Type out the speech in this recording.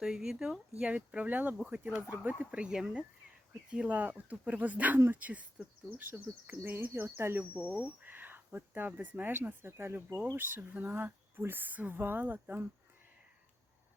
Той відео я відправляла, бо хотіла зробити приємне. Хотіла оту первозданну чистоту, щоб книги, ота любов, ота безмежна свята любов, щоб вона пульсувала там.